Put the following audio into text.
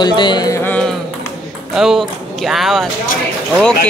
बोलते हैं, हाँ। ओ क्या बात, ओके।